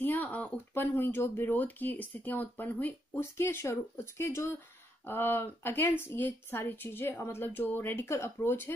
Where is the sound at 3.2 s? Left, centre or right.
Left.